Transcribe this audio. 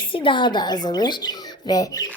Daha da azalır ve